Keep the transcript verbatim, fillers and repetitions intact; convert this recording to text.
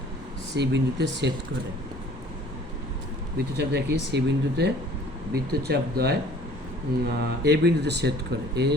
C বিন্দুতে ছেদ করে। বৃত্তচাপ দেখি সি বিন্দুতে, বৃত্তচাপ দ্বয় এ বিন্দুতে ছেদ করে, এ।